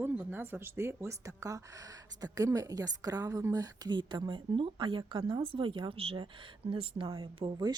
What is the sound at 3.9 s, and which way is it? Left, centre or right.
Speech, right.